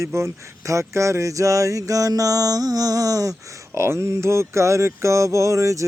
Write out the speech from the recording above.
জীবন থাকার জায়গা না, অন্ধকার কবর।